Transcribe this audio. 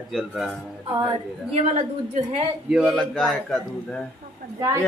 जल रहा है। और ये वाला दूध जो है, ये वाला गाय का दूध है। गाय।